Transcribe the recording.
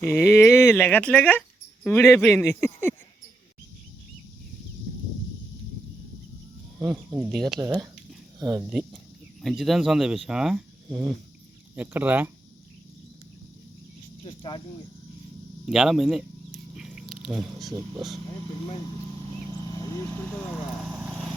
ఏ లెగట్లేగా ఊడైపోయింది. దిగట్లేదా అది? మంచిదని సొంత విషయం. ఎక్కడరా? స్టార్టింగ్. గేలం పోయింది. సూపర్.